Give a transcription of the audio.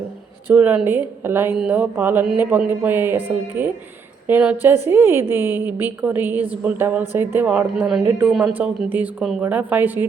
చూడండి ఎలా అయిందో, పాలన్నీ పొంగిపోయాయి అసలుకి. నేను వచ్చేసి ఇది బీకో రీయూజబుల్ టవల్స్ అయితే వాడుతున్నానండి. 2 మంత్స్ అవుతుంది తీసుకొని కూడా. 5 షీట్స్.